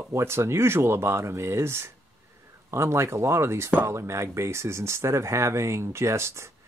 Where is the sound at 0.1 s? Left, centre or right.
Right.